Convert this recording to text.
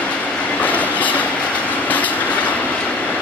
(no speech)